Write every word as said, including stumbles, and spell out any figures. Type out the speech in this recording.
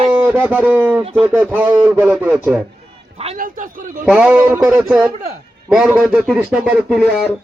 Referee থেকে foul বলে দিয়েছেন, ফাউল করেছেন মোহনগঞ্জের তিরিশ নম্বরের প্লেয়ার।